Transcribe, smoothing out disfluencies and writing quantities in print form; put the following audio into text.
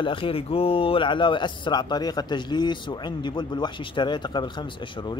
الأخير يقول علاوي أسرع طريقه تجليس، وعندي بلبل وحشي اشتريته قبل 5 أشهر.